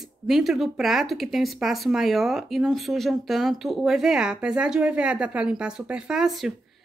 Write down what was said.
Dentro do prato, que tem um espaço maior e não sujam tanto o EVA. Apesar de o EVA dar para limpar super fácil,